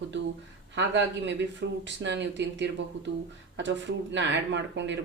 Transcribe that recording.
ಹಾಗಾಗಿ may be ಫ್ರೂಟ್ಸ್ನ ನೀವು ತಿಂತಿರಬಹುದು ಅಥವಾ ಫ್ರೂಟ್ನ ಆ್ಯಡ್ ಮಾಡ್ಕೊಂಡಿರಬಹುದು.